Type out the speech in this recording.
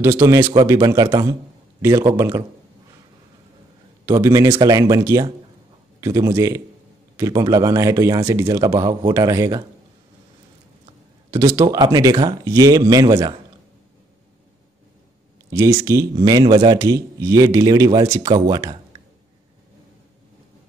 दोस्तों मैं इसको अभी बंद करता हूँ, डीजल कॉक बंद करो। तो अभी मैंने इसका लाइन बंद किया क्योंकि मुझे फ्यूल पंप लगाना है, तो यहाँ से डीजल का बहाव होता रहेगा। तो दोस्तों आपने देखा ये मेन वजह, ये इसकी मेन वजह थी, ये डिलीवरी वाल चिपका हुआ था।